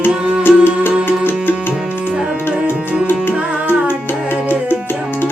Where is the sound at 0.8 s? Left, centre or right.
Left.